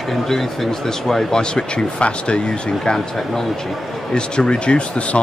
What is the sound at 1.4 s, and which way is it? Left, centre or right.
A man's voice, left.